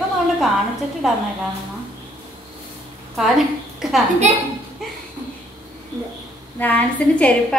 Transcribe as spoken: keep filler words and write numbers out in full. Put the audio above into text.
കൊണ്ട് കാണിച്ചിട്ടിടാൻ മേലാമ്മ. കാല് ഡാൻസിന് ചെരുപ്പ്.